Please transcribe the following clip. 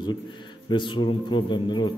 Ve sorun problemleri ortadan